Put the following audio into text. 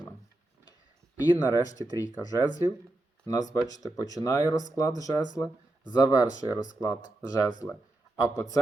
І нарешті трійка жезлів. У нас, бачите, починає розклад жезли, завершує розклад жезли. А по